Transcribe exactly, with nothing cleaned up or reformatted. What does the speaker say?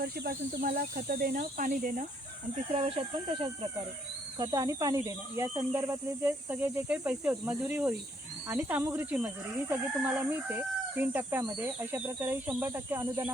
वर्षीपासून तुम्हाला खतं देणं, पाणी देणं आणि तिसऱ्या वर्षात पण तशाच प्रकारे खतं आणि पाणी देणं. या संदर्भातले जे सगळे जे काही पैसे होत, मजुरी होईल आणि सामुग्रीची मजुरी, ही सगळी तुम्हाला मिळते तीन टप्प्यामध्ये. अशा प्रकारे शंभर टक्के अनुदान.